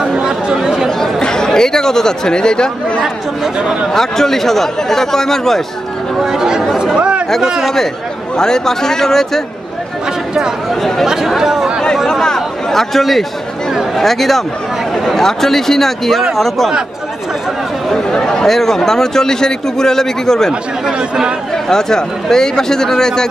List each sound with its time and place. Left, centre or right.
0.0 s chatter: centre
1.2 s a man's voice: centre
6.1 s speech: centre
7.0 s a sound: right
7.6 s a man's voice: centre
10.7 s speech: centre
11.2 s speech: centre
12.1 s a sound: centre
13.9 s a man's voice: centre
17.9 s speech: centre
18.4 s a man's voice: centre
21.6 s a man's voice: centre